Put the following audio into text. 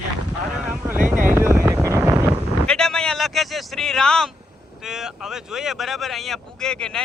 અરે, આમરો લઈને આવ્યો. મેડમ અહીંયા લખે છે શ્રી રામ. તો હવે જોઈએ બરાબર અહીંયા પૂગે કે નહીં.